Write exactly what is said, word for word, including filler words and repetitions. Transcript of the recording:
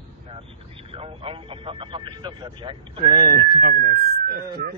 Nah, I'm, I'm, I'm, I'm popping stuff now, Jack. Yeah. Talking that stuff, Jack.